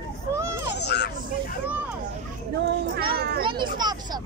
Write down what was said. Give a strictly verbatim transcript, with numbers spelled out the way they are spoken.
No, Let me stab some.